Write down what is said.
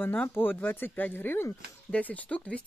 Вона по 25 гривень, 10 штук, 200.